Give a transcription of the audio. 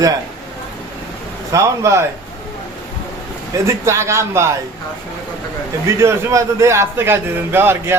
শাওন ভাই, এদিক তাকান ভাই, ভিডিওর সময় তো দিয়ে আসতে খাইতেছেন, ব্যবহার কি?